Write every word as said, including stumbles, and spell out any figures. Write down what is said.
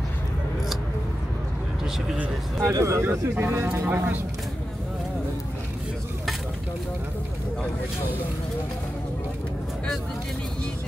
Teşekkür ederiz. Özleyeceğini.